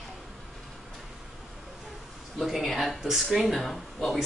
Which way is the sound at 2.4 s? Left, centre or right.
Centre.